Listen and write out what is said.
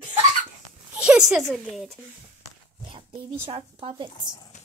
This is so good. We have Baby Shark puppets.